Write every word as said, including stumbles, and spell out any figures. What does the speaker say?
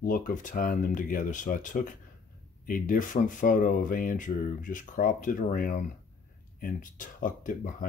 look of tying them together. So I took a different photo of Andrew, just cropped it around and tucked it behind.